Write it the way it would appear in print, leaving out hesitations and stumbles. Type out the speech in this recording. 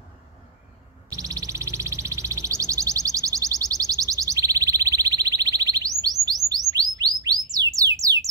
(no speech)